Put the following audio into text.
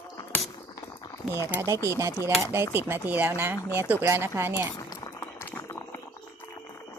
เนี่ยค่ะได้กี่นาทีแล้วได้10 นาทีแล้วนะเนี่ยสุกแล้วนะคะเนี่ย